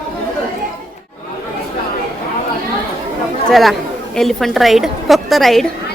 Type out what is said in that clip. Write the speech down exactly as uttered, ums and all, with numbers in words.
चला, elephant ride, फक्त ride.